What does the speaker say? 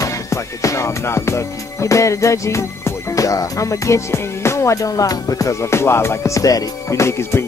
It's like a charm, not lucky. You better duck, G. Before you die. I'ma get you, and you know I don't lie. Because I'm fly like a static. You niggas bring